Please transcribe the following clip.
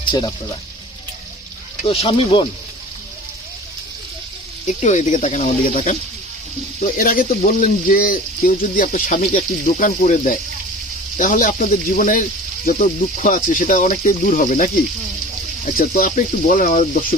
আপনারা তো স্বামী বোন একটু এদিকে তাকান, আমার দিকে তাকান। তো এর আগে তো বললেন যে কেউ যদি আপনার স্বামীকে একটি দোকান করে দেয় তাহলে আপনাদের জীবনের যত দুঃখ আছে সেটা অনেকটাই দূর হবে, নাকি? আচ্ছা, তো আপনি একটু বলেন আমাদের দর্শক।